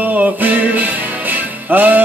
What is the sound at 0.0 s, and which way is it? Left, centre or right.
Music, right.